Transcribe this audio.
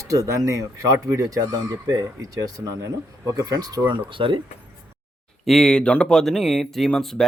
దాన్ని short video చేద్దామని చెప్పి ఇది చేస్తున్నాను నేను. ఓకే ఫ్రెండ్స్, చూడండి ఒకసారి. ఈ దొండపాదుని 3 months back.